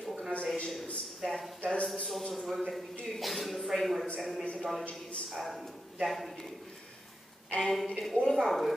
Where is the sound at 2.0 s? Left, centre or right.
Centre.